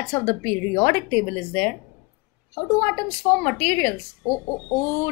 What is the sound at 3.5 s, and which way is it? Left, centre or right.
Speech, left.